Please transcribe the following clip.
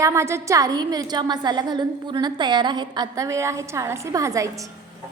या माझ्या चारही मिरच्या मसाला घालून पूर्ण तयार आहेत. आता वेळ आहे छान अशी भाजायची.